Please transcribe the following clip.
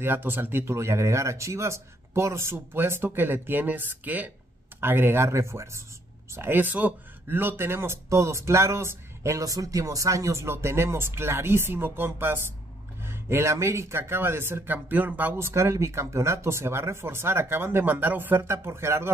Candidatos al título y agregar a Chivas, por supuesto que le tienes que agregar refuerzos. O sea, eso lo tenemos todos claros. En los últimos años lo tenemos clarísimo, compas. El América acaba de ser campeón, va a buscar el bicampeonato, se va a reforzar. Acaban de mandar oferta por Gerardo.